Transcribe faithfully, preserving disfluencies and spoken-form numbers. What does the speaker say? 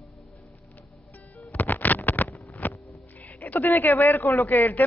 Esto tiene que ver con lo que el tema.